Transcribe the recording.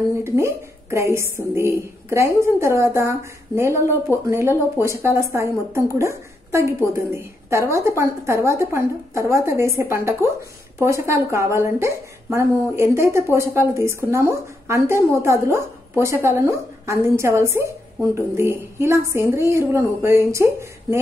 అన్నిటినీ గ్రహిస్తుంది. గ్రహించిన తర్వాత నేలలో పోషకాల స్థాయి మొత్తం కూడా తగ్గిపోతుంది. తర్వాత వేసే పంటకు పోషకాలు కావాలంటే మనము ఎంతైతే పోషకాలు తీసుకున్నామో అంతే మోతాదులో పోషకాలను అందించవలసి ఉంటుంది. ఇలా సేంద్రియ ఎరువులను ఉపయోగించి.